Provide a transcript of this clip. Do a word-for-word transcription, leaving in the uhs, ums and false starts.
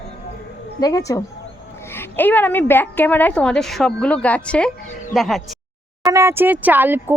দেখেছো? এইবার আমি ব্যাক ক্যামেরায় তোমাদের সবগুলো গাছে দেখাচ্ছি। এখানে আছে চাল।